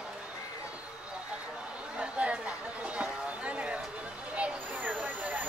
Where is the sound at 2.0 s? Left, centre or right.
Centre.